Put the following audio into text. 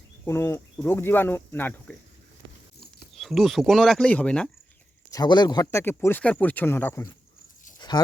কোনো রোগ জীবাণু না ঢোকে। শুধু শুকনো রাখলেই হবে না, ছাগলের ঘরটাকে পরিষ্কার পরিচ্ছন্ন রাখুন।